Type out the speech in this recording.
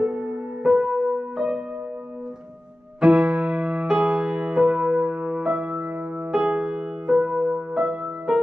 (no speech)